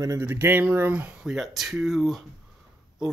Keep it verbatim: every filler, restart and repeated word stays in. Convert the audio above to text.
Went into the game room. We got two.